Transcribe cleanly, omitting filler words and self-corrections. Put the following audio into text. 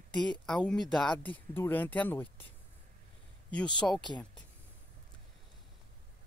Ter a umidade durante a noite e o sol quente.